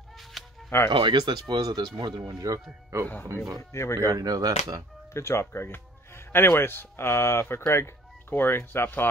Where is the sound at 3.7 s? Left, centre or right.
Left.